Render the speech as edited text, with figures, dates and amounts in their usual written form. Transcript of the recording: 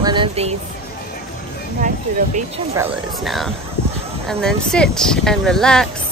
One of these nice little beach umbrellas now, and then sit and relax.